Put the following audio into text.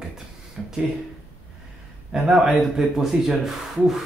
Okay, and now I need to play position.